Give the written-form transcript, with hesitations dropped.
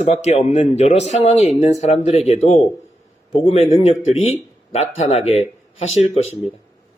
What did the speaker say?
수밖에 없는 여러 상황에 있는 사람들에게도 복음의 능력들이 나타나게 하실 것입니다.